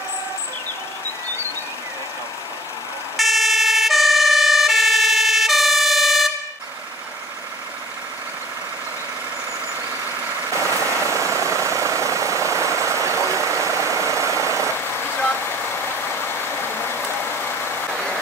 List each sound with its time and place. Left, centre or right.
3.2 s emergency vehicle: centre
10.5 s vehicle: right
15.4 s vehicle: left